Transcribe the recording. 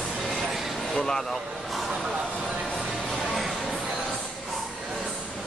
Good lad, Al.